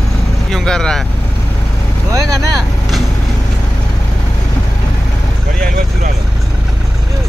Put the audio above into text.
क्यों कर रहा है? रोएगा ना। बढ़िया हलवा चुरा लो।